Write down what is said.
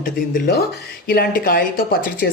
ఉంటుంది ఇందులో. ఇలాంటి కాయలతో పచ్చడి.